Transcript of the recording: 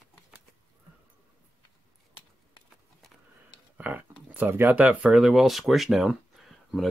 All right, so I've got that fairly well squished down. I'm going